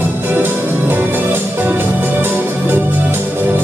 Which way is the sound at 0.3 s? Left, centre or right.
Right.